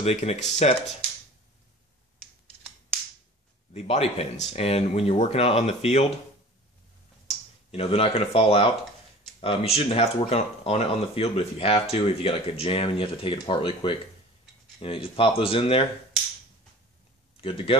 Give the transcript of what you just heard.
They can accept the bobby pins, and when you're working out on the field, you know, they're not going to fall out. You shouldn't have to work on it on the field, but if you have to, if you got like a jam and you have to take it apart really quick, you know, you just pop those in there, good to go.